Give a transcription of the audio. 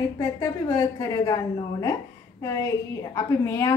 අනිත් පැත්ත අපි වර්ක් කරගන්න ඕන. අපි මේ.